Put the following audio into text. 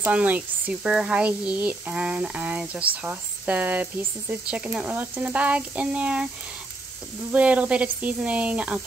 It's on like super high heat, and I just tossed the pieces of chicken that were left in the bag in there. A little bit of seasoning. I'll